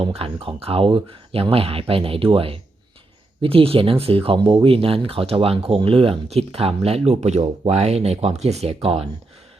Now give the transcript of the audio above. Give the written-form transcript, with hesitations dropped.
มณ์ขันของเขายังไม่หายไปไหนด้วย วิธีเขียนหนังสือของโบวี่นั้นเขาจะวางโครงเรื่องคิดคำและรูปประโยคไว้ในความคิดเสียก่อน